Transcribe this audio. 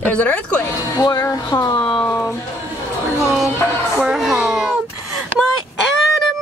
There's an earthquake. We're home. We're home. We're home. My animal.